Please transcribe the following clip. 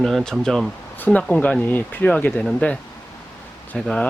점점 수납 공간이 필요하게 되는데 제가